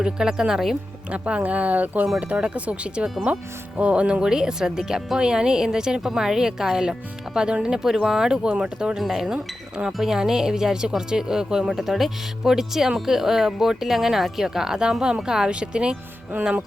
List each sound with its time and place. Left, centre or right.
0.0 s speech: centre
1.1 s speech: right
2.1 s speech: right
9.0 s speech: centre; by 16.0 s right
16.3 s speech: right